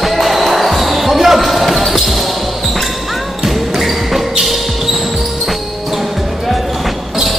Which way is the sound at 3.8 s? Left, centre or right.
Centre.